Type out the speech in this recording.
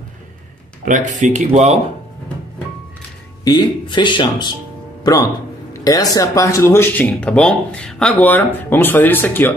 Para que fique igual. E fechamos. Pronto. Essa é a parte do rostinho, tá bom? Agora, vamos fazer isso aqui, ó.